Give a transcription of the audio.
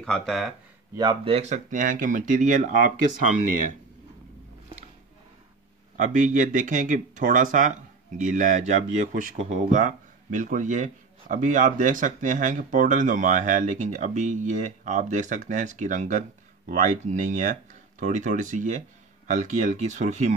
दिखाता है। ये आप देख सकते हैं कि मटेरियल आपके सामने है। अभी ये देखें कि थोड़ा सा गीला है, जब ये खुश्क होगा बिल्कुल। ये अभी आप देख सकते हैं कि पाउडर नुमा है, लेकिन अभी ये आप देख सकते हैं इसकी रंगत वाइट नहीं है, थोड़ी थोड़ी सी ये हल्की हल्की सुर्खी।